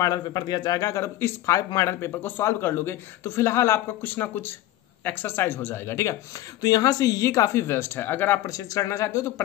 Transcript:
Model paper दिया जाएगा। अगर आप इस 5 मॉडल पेपर को सॉल्व कर लोगे तो फिलहाल आपका कुछ ना कुछ एक्सरसाइज हो जाएगा, ठीक है। तो यहाँ से ये काफ़ी बेस्ट है, अगर आप परचेज करना चाहते हो तो।